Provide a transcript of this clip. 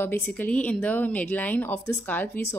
Basically, in the midline of the scalp, we saw